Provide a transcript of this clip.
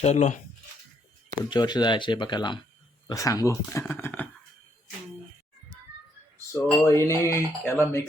चलो, पुढच्या वर्षी जायचे बघा लांब, तर सांगू. सो हिने याला मिक्स.